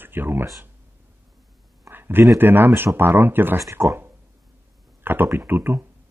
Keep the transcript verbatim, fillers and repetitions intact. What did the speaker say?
Του καιρού μας. Δίνεται ένα άμεσο παρόν και δραστικό. Κατόπιν τούτου,